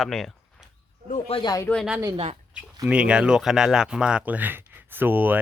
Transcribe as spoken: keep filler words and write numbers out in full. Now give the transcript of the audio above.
ครับเนี่ย ลูกก็ใหญ่ด้วยนั่นนี่นะ นี่ไงลวกคณะรักมากเลย สวย